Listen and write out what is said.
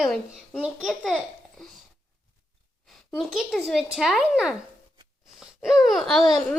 Нікіти звичайна. Ну, але.